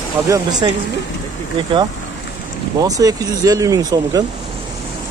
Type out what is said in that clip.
Объем 1.8 ми? 2, а? Баасы 250 000 сом экен.